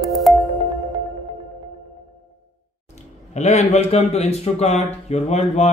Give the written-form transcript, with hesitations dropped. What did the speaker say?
Hello and welcome to Instrukart, your worldwide